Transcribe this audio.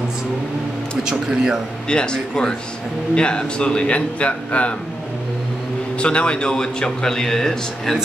With Ciocârlia. Yes, of course. Yeah, absolutely. And that. So now I know what Ciocârlia is, and